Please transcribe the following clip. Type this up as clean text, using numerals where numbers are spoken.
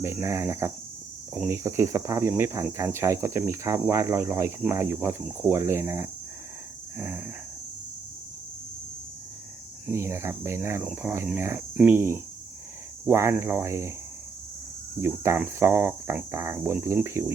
ใบหน้านะครับ องค์นี้ก็คือสภาพยังไม่ผ่านการใช้ก็จะมีคราบวาดลอยๆขึ้นมาอยู่พอสมควรเลยนะ นี่นะครับ ใบหน้าหลวงพ่อเห็นไหมมี ว่านลอย อยู่ตามซอกต่างๆ บนพื้นผิว